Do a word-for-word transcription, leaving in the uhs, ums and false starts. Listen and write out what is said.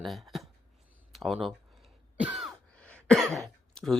ಅವನು.